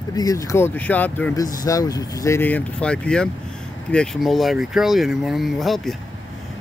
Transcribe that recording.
If you give us a call at the shop during business hours, which is 8 a.m. to 5 p.m., you can ask for Mo, Larry, Curly, and one of them will help you.